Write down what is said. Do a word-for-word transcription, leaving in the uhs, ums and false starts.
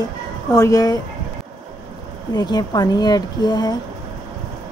और ये देखिए पानी ऐड किया है।